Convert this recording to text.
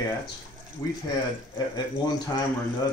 Cats. We've had at one time or another.